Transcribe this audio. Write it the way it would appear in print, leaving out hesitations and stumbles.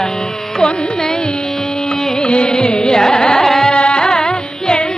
பொன்னைய.